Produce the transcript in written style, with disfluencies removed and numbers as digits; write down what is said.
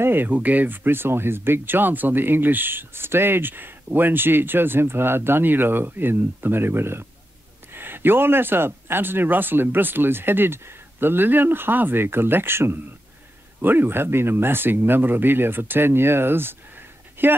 Who gave Brisson his big chance on the English stage when she chose him for her Danilo in The Merry Widow. Your letter, Anthony Russell in Bristol, is headed The Lilian Harvey Collection. Well, you have been amassing memorabilia for 10 years. Here